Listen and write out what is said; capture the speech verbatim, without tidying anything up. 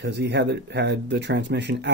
Because he had, had the transmission